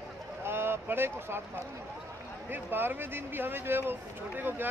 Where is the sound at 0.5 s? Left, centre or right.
Right.